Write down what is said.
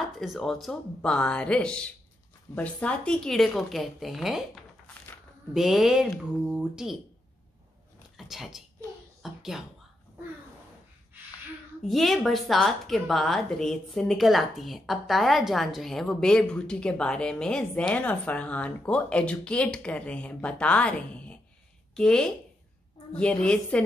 Is also बारिश। बरसाती कीड़े को कहते हैं बेर भूटी। अच्छा जी, अब क्या हुआ? ये बरसात के बाद रेत से निकल आती है। अब ताया जान जो है वो बेर भूटी के बारे में जैन और फरहान को एजुकेट कर रहे हैं, बता रहे हैं कि ये रेत से।